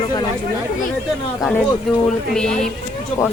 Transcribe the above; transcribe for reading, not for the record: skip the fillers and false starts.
কানের দুল, কানের দুল, ক্লিপ।